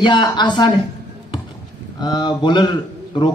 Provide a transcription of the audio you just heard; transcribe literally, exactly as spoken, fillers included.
या आसान है? बॉलर।